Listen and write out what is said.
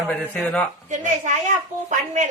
ไปซื้อเนาะ จนได้ฉายาปู่ฝันแม่น